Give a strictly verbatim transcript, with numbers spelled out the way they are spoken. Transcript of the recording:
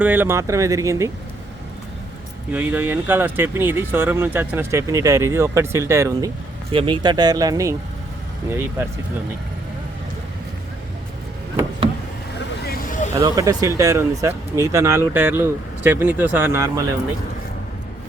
వేలు మాత్రమే తిరిగింది. ఇగో ఇది వెనకాల స్టెప్ని, ఇది షోరూమ్ నుంచి వచ్చిన స్టెప్ని టైర్. ఇది ఒక్కటి సిల్ టైర్ ఉంది. ఇక మిగతా టైర్లు అన్నీ ఇగో ఈ పరిస్థితులు ఉన్నాయి. అది ఒకటే సిల్ టైర్ ఉంది సార్. మిగతా నాలుగు టైర్లు స్టెప్నీతో సహా నార్మలే ఉన్నాయి.